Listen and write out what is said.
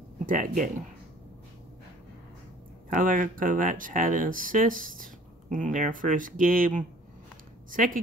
That game. Tyler Kovach had an assist in their first game. Second